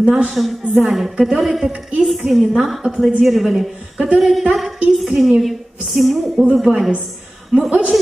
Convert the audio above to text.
В нашем зале, которые так искренне нам аплодировали, которые так искренне всему улыбались. Мы очень